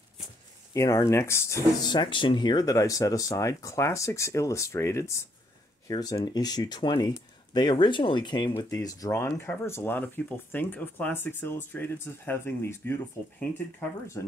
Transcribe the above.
In our next section here that I've set aside, Classics Illustrateds. Here's an issue 20. They originally came with these drawn covers. A lot of people think of Classics Illustrated as having these beautiful painted covers, and